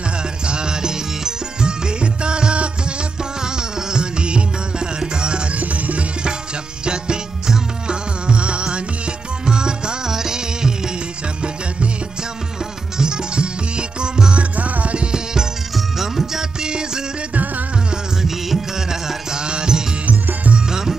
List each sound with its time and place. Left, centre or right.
0.5 s music: right
5.6 s music: right
6.8 s music: right
12.9 s music: centre
14.5 s music: right
15.0 s music: centre
15.7 s music: centre
16.6 s music: centre
17.3 s music: right
18.2 s music: centre
20.1 s music: right
20.5 s music: centre